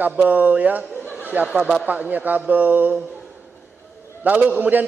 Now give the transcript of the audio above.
Kabel ya, siapa bapaknya kabel. Lalu kemudian